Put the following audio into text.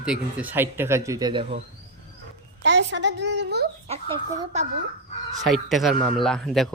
কিনছে 60 টাকার জুতা দেখো। তাহলে সাদা দিনে দেবো, একটা করে পাবো। 60 টাকার মামলা দেখো।